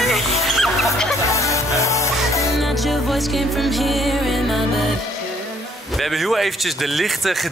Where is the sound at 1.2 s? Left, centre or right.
Left.